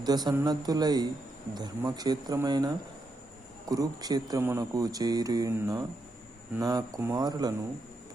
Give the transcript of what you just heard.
యుద్ధసన్నద్ధులై ధర్మక్షేత్రమైన కురుక్షేత్రమునకు చేరియున్న నా కుమారులను.